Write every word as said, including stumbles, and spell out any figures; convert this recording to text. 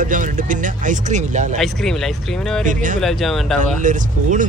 ജാമുൻ ഉണ്ട്. പിന്നെ ഐസ്ക്രീം ഇല്ല അല്ലേ? ഐസ്ക്രീം ഇല്ല. ഐസ്ക്രീമിന് പകരം ഗുലാബ് ജാമുൻ ഉണ്ടാവുക. നല്ലൊരു സ്പൂണും.